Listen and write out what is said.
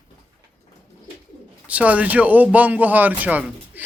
Sadece o bango hariç abim.